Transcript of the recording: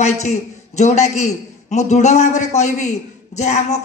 ପାଇଛି, ଯେଉଁଟାକି ମୁଁ ଦୃଢ଼ ଭାବରେ କହିବି ଯେ ଆମ।